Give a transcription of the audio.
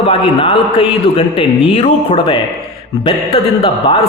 4-5 ಗಂಟೆ ನೀರೂ ಕೊಡದೆ ಬೆತ್ತದಿಂದ.